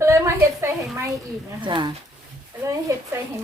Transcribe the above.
เลยมาเฮ็ดใส่ให้ใหม่อีกนะคะ จ้ะ ก็เลยเฮ็ดใส่ให้